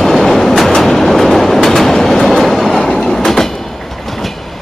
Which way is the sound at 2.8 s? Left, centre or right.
Centre.